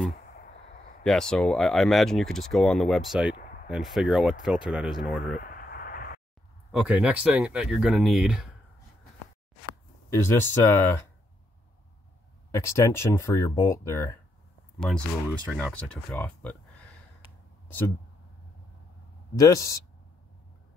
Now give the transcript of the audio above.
Yeah, so I imagine you could just go on the website and figure out what filter that is and order it. Okay, next thing that you're gonna need is this extension for your bolt there. Mine's a little loose right now because I took it off, but so this